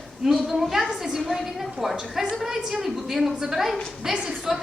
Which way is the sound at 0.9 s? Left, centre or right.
Centre.